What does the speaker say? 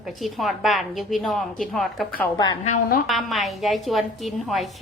ก็คิดฮอดบ้านอยู่พี่น้อง คิดฮอดกับข้าวบ้านเฮาเนาะ มาใหม่ยายชวนกินหอย